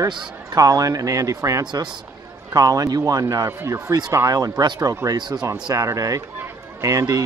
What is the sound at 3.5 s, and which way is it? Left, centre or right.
Speech, right.